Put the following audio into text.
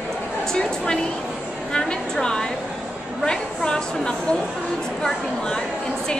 220 Hammond Drive, right across from the Whole Foods parking lot in San